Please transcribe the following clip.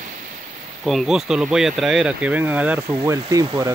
Con gusto los voy a traer a que vengan a dar su vueltín por